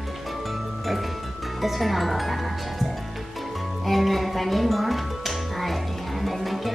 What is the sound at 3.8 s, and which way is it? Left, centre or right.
Music, centre.